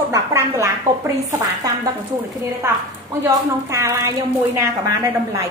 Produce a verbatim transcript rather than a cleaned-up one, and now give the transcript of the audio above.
ដប់ប្រាំដុល្លារគប់ព្រីសេវាកម្មដឹកជញ្ជូនដូចគ្នាទេតោះបងយកក្នុងការ live ខ្ញុំមួយណាក៏បានដែរតម្លៃ។